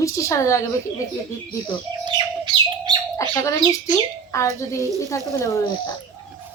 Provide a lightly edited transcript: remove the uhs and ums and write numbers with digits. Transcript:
মিষ্টি সারা আগে বিক্রি দিত একটা করে মিষ্টি, আর যদি ই থাকতো তাহলে ওই একটা।